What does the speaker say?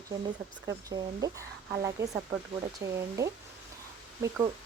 చేయండి, సబ్స్క్రైబ్ చేయండి, అలాగే సపోర్ట్ కూడా చేయండి. మీకు.